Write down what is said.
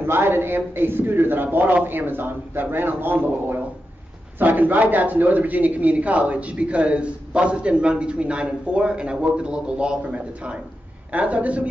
Ride a scooter that I bought off Amazon that ran on lawnmower oil, so I can ride that to Northern Virginia Community College because buses didn't run between 9 and 4, and I worked at a local law firm at the time. And I thought this would be